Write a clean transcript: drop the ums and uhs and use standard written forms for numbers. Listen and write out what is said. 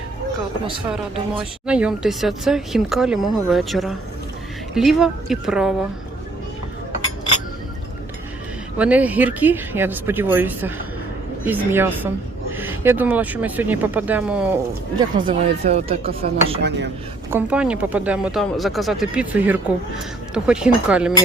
Така атмосфера домашня. Знайомтеся, це хінкалі мого вечора. Ліва і права. Вони гіркі, я сподіваюся, і з м'ясом. Я думала, що ми сьогодні попадемо, як називається оте кафе наше? Компанія. В компанію попадемо, там заказати піцу гірку, то хоч хінкалі мені.